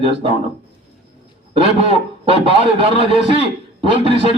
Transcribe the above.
చేస్తా ఉన్నాం. రేపు ఓ భారీ ధర్నా చేసి పోల్ట్రీ షెడ్.